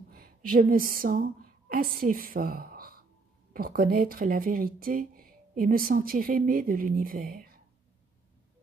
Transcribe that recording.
Je me sens assez fort pour connaître la vérité et me sentir aimé de l'univers.